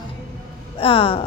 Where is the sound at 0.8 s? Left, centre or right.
Left.